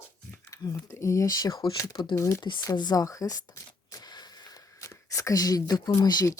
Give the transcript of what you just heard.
От, і я ще хочу подивитися захист. Скажіть, допоможіть.